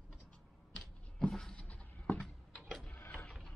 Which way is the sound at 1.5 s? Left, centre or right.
Left.